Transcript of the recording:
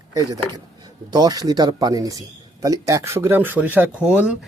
এই যে দেখেন 10 লিটার পানি নিছি, তাহলে 100 গ্রাম সরিষার খোল।